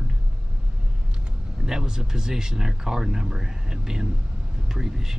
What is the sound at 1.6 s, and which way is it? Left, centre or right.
Speech, centre.